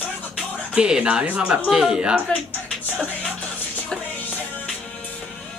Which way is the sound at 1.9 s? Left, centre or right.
Right.